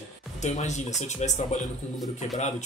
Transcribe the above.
Então imagina, se eu estivesse trabalhando com um número quebrado,